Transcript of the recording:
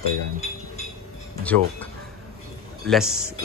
Ito yan. Joke. Less.